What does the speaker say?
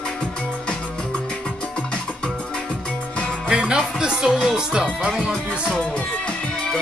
Hey, enough of the solo stuff. I don't want to do solo.